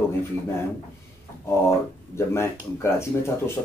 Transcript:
हो गए फील्ड में आया हूँ। और जब मैं कराची में था तो उस वक्त।